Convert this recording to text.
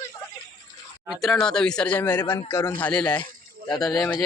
मित्रांनो, आता विसर्जन वगैरे पण करून झालेलं आहे. तर आता लय म्हणजे.